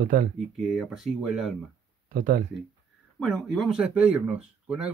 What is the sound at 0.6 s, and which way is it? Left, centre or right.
Speech, centre.